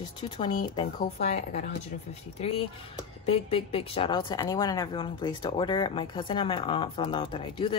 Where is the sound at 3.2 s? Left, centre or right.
Centre.